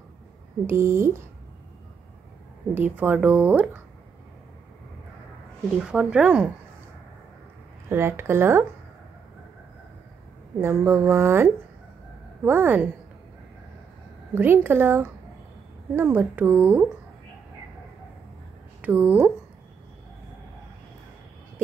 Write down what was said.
D, D for door, D for drum. Red color. Number 1, 1. Green color. Number 2, 2.